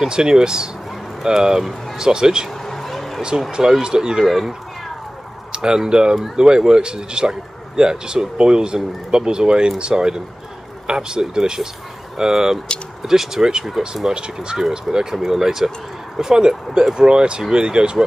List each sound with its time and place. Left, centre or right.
0.0 s speech: centre
2.6 s a sound: centre
3.2 s speech: centre
5.5 s a sound: right
5.9 s speech: right
14.1 s speech: right